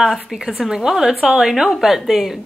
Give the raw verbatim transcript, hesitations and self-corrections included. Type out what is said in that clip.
Laugh because I'm like, well, that's all I know, but they